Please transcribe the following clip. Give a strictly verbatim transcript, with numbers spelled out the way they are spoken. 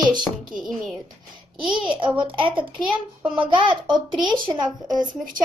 Трещинки имеют. И вот этот крем помогает от трещинок э, смягчать.